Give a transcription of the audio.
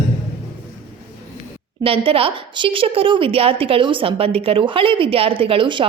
ನಂತರ ಶಿಕ್ಷಕರು, ವಿದ್ಯಾರ್ಥಿಗಳು, ಸಂಬಂಧಿಕರು, ಹಳೆ ವಿದ್ಯಾರ್ಥಿಗಳು.